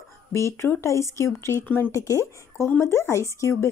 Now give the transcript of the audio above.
Beetroot ice cube treatment එකේ කොහොමද ice cube.